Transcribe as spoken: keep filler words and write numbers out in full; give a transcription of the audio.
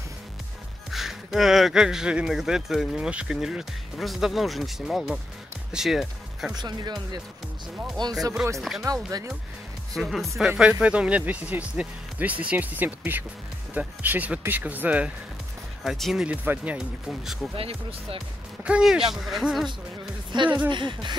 Как же иногда это немножко не любит. Я просто давно уже не снимал, но... Точнее, как? Потому что он миллион лет уже не снимал. Он забросил канал, удалил. Все, до свидания. Поэтому у меня двести семьдесят, двести семьдесят семь подписчиков. Это шесть подписчиков за один или два дня, я не помню сколько. Да, не просто так. Ну, конечно. Я попросил, чтобы они подписались.